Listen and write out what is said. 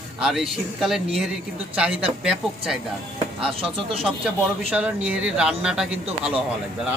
আর এই শীতকালে নিহারির কিন্তু চাহিদা ব্যাপক চাহিদা। আর সচরাচর সবচেয়ে বড় বিষয় হলো নিহারির রান্নাটা কিন্তু ভালো হওয়া লাগবে।